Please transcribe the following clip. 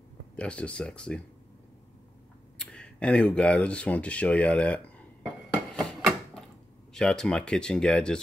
That's just sexy. Anywho, guys, I just wanted to show y'all that. Shout out to my kitchen gadgets.